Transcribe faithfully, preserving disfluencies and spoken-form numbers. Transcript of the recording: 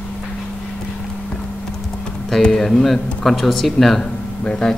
Thầy ấn Ctrl Shift N, về ta.